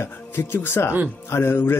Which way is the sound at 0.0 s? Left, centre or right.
Left.